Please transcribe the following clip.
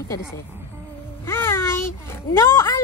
Gotta say hi. Hi. No, I.